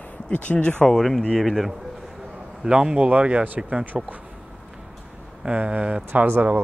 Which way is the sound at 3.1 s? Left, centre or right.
Right.